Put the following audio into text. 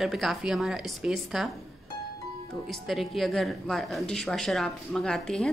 पे काफ़ी हमारा स्पेस था, तो इस तरह की अगर डिश वाशर आप मंगाते हैं।